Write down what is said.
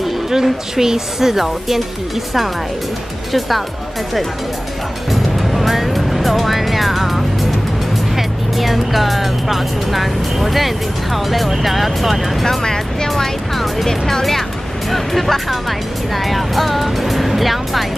Zone 3 4楼，电梯一上来就到了，在这里。我们走完了 Platinum 跟 Pratunam，我现在已经超累，我脚要断了。刚买了这件外套，有点漂亮，就把它买起来啊，200。